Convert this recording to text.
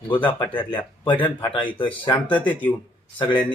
गोदापट्ट्यातल्या पैठण फाटा इथं शांततेत येऊन सगळ्यांनी.